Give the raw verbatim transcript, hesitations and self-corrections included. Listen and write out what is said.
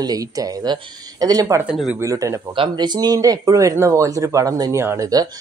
Late ആയത്. എന്തായാലും പടത്തിന്റെ റിവ്യൂലോട്ട് തന്നെ പോകാം. രജനീന്റെ എപ്പോഴും വരുന്ന പോലത്തെ ഒരു പടം തന്നെയാണിത്.